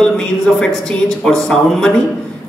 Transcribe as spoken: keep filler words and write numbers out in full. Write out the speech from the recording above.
Means of exchange or sound money.